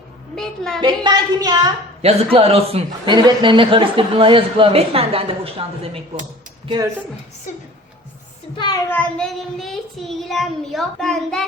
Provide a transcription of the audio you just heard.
Batman. Batman kim ya? Yazıklar olsun. Beni Batman'le karıştırdığına yazıklar olsun. Batman'den de hoşlandı demek bu. Gördün mü? Superman benimle hiç ilgilenmiyor. Ben de.